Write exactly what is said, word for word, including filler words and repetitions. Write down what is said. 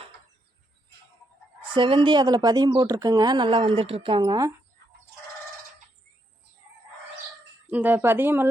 செவந்தி அதில் பதியம் போட்டிருக்கேங்க, நல்லா வந்துட்டுருக்காங்க. இந்த பதியமெல்லாம்.